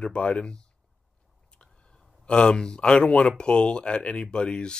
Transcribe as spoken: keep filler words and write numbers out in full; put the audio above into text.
Biden. Um, I don't want to pull at anybody's